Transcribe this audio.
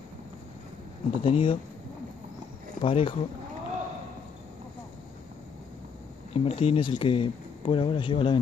Entretenido, parejo. Y Martín es el que por ahora lleva la ventaja.